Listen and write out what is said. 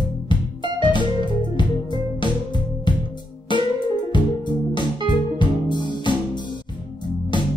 (no speech)